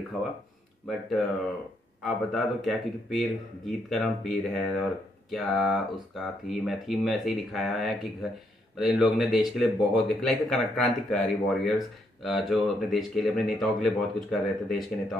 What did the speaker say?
लिखा हुआ, बट आप बता दो क्या, क्योंकि पीर गीत का नाम पीर है और क्या उसका थीम है। थीम में ऐसे ही दिखाया है कि मतलब इन लोगों ने देश के लिए बहुत, लाइक क्रांतिकारी वॉरियर्स जो अपने देश के लिए, अपने नेताओं के लिए बहुत कुछ कर रहे थे, देश के नेताओं।